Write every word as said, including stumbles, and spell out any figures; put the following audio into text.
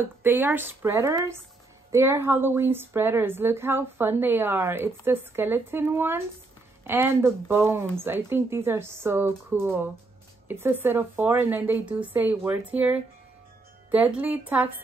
They are spreaders. They are Halloween spreaders. Look how fun they are. It's the skeleton ones and the bones. I think these are so cool. It's a set of four, and then they do say words here. Deadly toxic.